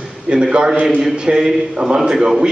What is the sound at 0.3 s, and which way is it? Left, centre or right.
A man's voice, right.